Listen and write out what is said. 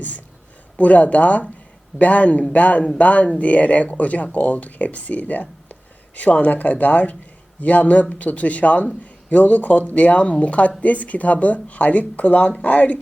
Burada ben, ben, ben diyerek ocak olduk hepsiyle. Şu ana kadar yanıp tutuşan, yolu kodlayan mukaddes kitabı halik kılan her